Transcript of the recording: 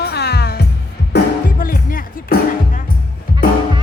ที่ผลิตเนี่ยที่ไหนคะ อะไรนะคะ?